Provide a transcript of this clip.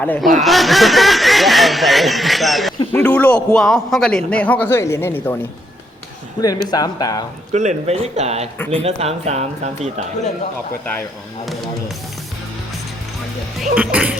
เลย มึงดูโลกกูเอา เฮาก็เล่นเนี่ย เฮาก็เคยเล่นเนี่ยนี่โตนี้ กูเล่นไปสามตา กูเล่นไปจักตา เล่นละสาม สาม สามสี่ตา ออกไปตาย อ๋อ